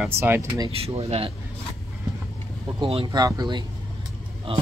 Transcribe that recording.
Outside to make sure that we're cooling properly.